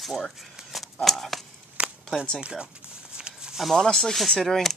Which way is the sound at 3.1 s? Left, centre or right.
Centre.